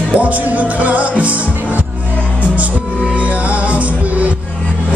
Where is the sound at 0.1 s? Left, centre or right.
Right.